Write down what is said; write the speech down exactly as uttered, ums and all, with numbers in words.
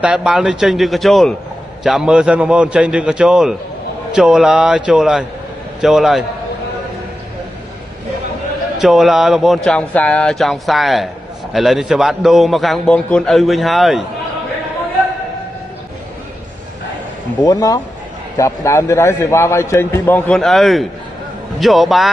តែបាល់នេះចេញឬក៏ចូល ចាំមើលសិនបងប្អូន ចេញឬក៏ចូល ចូលហើយ ចូលហើយ ចូលហើយ ចូលហើយបងប្អូន ចង់ខ្សែហើយ ចង់ខ្សែ។ ឥឡូវនេះសេវាដូរមកខាងបងគុណឪវិញហើយ ប្រាំបួនមកចាប់ដើមទៀតហើយ សេវាវាយចេញពីបងគុណឪ យកបាន។